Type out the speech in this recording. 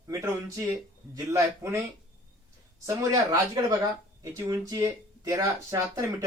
Metre उंची आहे, जिल्हा आहे पुणे. समोर या राजगड बघा, याची उंची आहे 1376 मीटर.